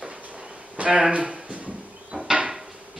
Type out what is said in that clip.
And